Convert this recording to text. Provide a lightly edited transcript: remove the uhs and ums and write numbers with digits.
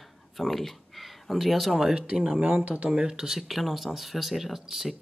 Familj. Andreas och de var ute innan, men jag antar att de är ute och cyklar någonstans. För jag ser att